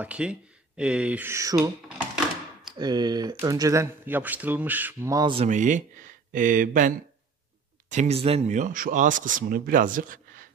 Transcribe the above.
Ki şu önceden yapıştırılmış malzemeyi ben temizlenmiyor. Şu ağız kısmını birazcık.